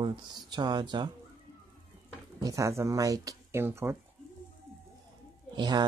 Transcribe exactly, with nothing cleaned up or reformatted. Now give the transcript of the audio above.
Charger. It has a mic input. It has